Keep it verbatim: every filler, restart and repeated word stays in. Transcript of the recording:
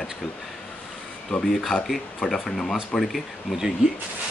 आजकल। तो अभी ये खा के फटाफट नमाज़ पढ़ के मुझे ये।